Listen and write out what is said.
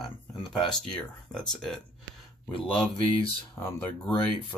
In the past year. That's it. We love these. They're great for